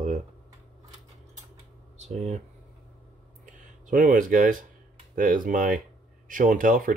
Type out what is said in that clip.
It. So yeah. So anyways, guys, that is my show and tell for